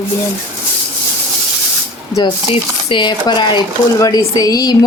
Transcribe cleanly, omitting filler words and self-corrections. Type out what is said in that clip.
જો ચિપ્સ છે, ફરાળી ફૂલવડી છે, ઈ.